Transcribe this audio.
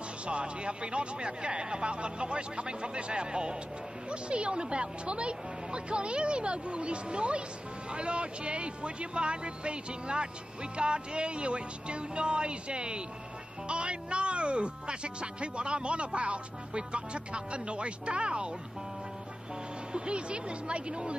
Society have been on to me again about the noise coming from this airport. What's he on about, Tommy? I can't hear him over all this noise. Hello, Chief. Would you mind repeating that? We can't hear you. It's too noisy. I know! That's exactly what I'm on about. We've got to cut the noise down. Well, it's him that's making all the